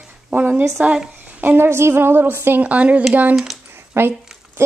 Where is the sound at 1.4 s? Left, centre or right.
Right.